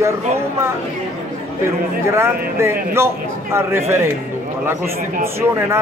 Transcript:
A Roma per un grande no al referendum. La Costituzione.